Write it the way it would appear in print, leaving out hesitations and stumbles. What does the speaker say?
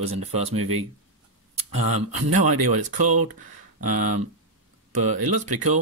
Was in the first movie. I've no idea what it's called, but it looks pretty cool.